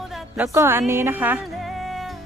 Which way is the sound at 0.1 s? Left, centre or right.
Centre.